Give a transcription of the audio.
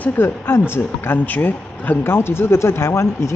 这个案子感觉很高级，这个在台湾已经。